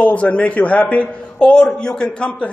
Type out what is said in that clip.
Souls and make you happy, or you can come to